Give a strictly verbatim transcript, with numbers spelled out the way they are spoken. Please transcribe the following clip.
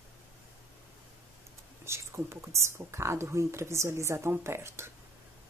Acho que ficou um pouco desfocado, ruim pra visualizar tão perto.